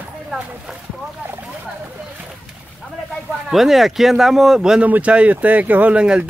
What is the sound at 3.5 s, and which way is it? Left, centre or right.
Speech, centre.